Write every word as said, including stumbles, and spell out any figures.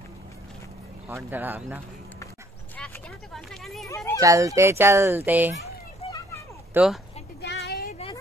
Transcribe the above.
और डरावना। चलते चलते तो।